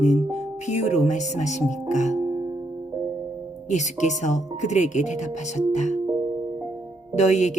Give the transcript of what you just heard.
비유로 말씀하십니까? 예수께서 그들에게 대답하셨다. 너희에게